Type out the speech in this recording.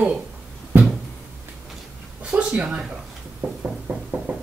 組織がないから。